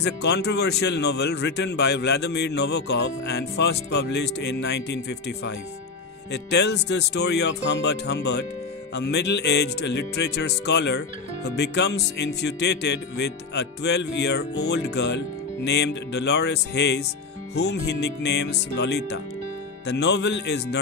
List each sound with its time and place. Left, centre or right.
0.0 s speech: left